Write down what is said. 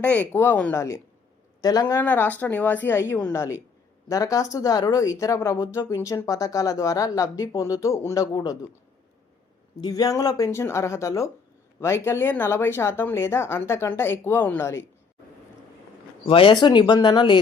ఎక్కువ ఉండాలి. తెలంగాణ రాష్ట్ర నివాసి అయి ఉండాలి. దరఖాస్తుదారుడు ఇతర ప్రభుత్వ పింఛన్ పథకాల ద్వారా లబ్ధి పొందుతూ ఉండకూడదు. దివ్యాంగుల పెన్షన్ అర్హతలు: వైకల్యం 40% లేదా అంతకంటే ఎక్కువ ఉండాలి. వయసు నిబంధన లేదు.